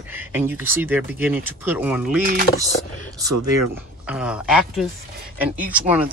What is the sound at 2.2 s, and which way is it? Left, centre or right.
Speech, right.